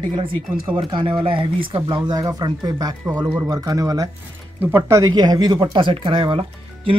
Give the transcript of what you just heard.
Colour sequence का work आने वाला है, हैवी इसका ब्लाउज आएगा, फ्रंट पे बैक पे all over work आने वाला है। दुपट्टा देखिए, हैवी दुपट्टा सेट करा है वाला। जिन।